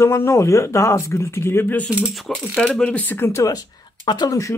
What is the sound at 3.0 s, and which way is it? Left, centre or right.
Speech, left.